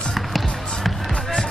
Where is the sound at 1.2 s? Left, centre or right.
Centre.